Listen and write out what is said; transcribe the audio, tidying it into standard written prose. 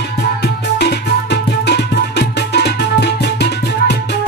(no speech)